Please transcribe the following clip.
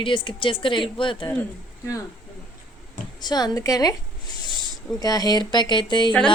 Video skip చేసుకొని వెళ్ళిపోతారు. So అందుకనే ఇంకా హెయిర్ ప్యాక్ అయితే ఇలా.